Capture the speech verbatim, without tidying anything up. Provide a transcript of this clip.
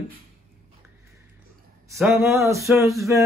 Sana söz ver.